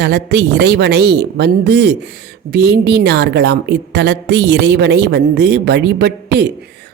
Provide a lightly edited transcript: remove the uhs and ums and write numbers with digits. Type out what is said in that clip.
தலத்து இறைவனை வந்து வேண்டினார்களாம். இத்தலத்து இறைவனை வந்து வழிபட்டு.